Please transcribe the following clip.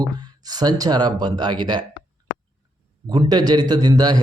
ಸಂಚಾರ ಬಂದ್ ಆಗಿದೆ. ಗುಡ್ಡ ಜರಿತದಿಂದ.